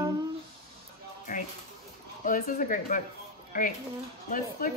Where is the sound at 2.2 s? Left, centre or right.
Left.